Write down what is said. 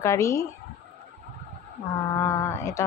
গাড়ি। এটা।